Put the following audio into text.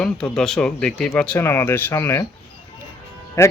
তো দর্শক, দেখতেই পাচ্ছেন আমাদের সামনে এক